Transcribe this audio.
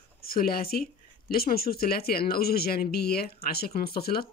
ثلاثي. ليش منشور ثلاثي؟ لأن الأوجه الجانبية على شكل مستطيلات.